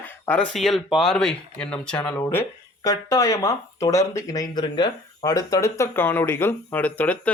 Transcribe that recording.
அரசியல் பார்வை என்னும் சேனலோடு கட்டாயமா தொடர்ந்து இணைந்திருங்க. அடுத்தடுத்த காணொளிகள், அடுத்தடுத்த.